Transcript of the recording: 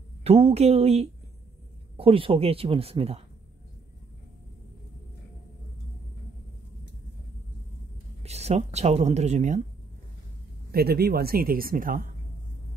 두 개의 고리 속에 집어넣습니다. 그래서 좌우로 흔들어주면 매듭이 완성이 되겠습니다.